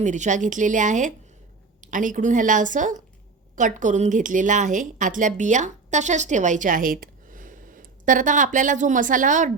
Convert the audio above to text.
मिरच्या घेतलेल्या आहेत आणि इकडून ह्याला असं कट करून घेतलेलं आहे. आतल्या बिया तशाच ठेवायच्या आहेत. तर आता आपल्याला जो मसाला